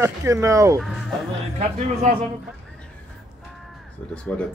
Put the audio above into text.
Genau. Also, So, das war der.